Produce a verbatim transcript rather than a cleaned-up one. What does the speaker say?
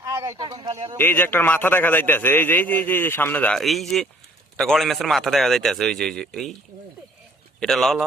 এই যে একটা মাথা দেখা যাইতেছে, এই যে এই যে এই যে এই যে সামনে দা, এই যে একটা গড়ে মাছের মাথা দেখা যাইতেছে, ওই যে এই যে এই এটা ল ল।